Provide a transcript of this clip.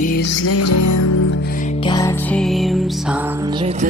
İzlerim, gerçeğim sanrıdır.